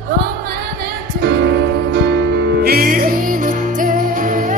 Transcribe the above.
І?